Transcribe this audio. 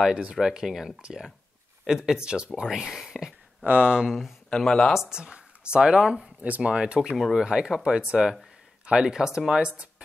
This racking, and yeah, it's just boring. And my last sidearm is my Tokyo Marui Hi-Capa. It's a highly customized.